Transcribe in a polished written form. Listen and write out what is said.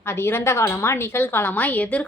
அது இறந்த காலமா, நிகழ்காலமா, எதிர்.